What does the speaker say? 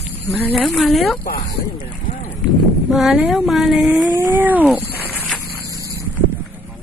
มาแล้วมาแล้ว มาแล้วมาแล้ว